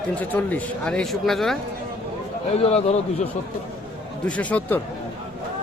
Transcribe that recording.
340। আর এই শুকনা জোড়া? এই জোড়া ধরো 270। 270।